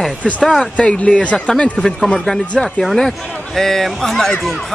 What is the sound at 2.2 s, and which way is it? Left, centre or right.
Speech, centre.